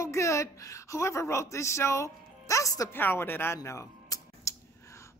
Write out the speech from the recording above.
Good. Whoever wrote this show, that's the power that I know.